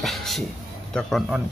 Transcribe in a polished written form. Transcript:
Kita on.